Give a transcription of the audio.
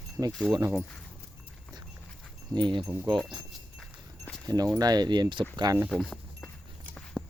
ไม่กลัวนะผม นี่ผมก็ ให้น้องได้เรียนประสบการณ์นะผม